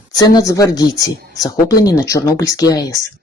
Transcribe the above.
Це нацгвардійці, захоплені на Чорнобильській АЕС.